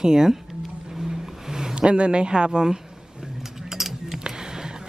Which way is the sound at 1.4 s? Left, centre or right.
Centre.